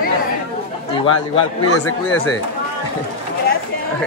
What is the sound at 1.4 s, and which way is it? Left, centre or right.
Speech, left.